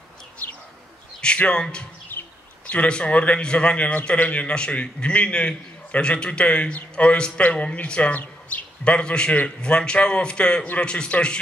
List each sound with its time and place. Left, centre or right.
1.2 s a man's voice: centre
2.0 s bird: left
2.7 s a man's voice: centre